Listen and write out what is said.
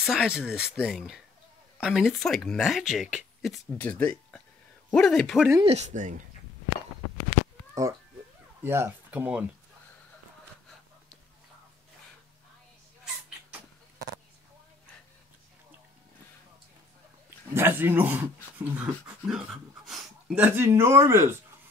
Size of this thing. I mean, it's like magic. It's just, what do they put in this thing? Oh, yeah, come on. That's enormous. That's enormous.